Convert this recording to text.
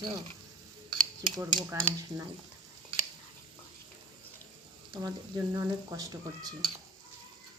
কী করবো, কারেন্ট নাই। তোমাদের জন্য অনেক কষ্ট করছি।